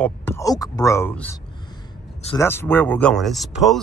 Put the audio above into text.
Poke Bros. So that's where we're going. It's